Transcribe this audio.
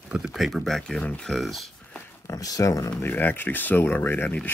Put the paper back in them because I'm selling them. They've actually sold already. I need to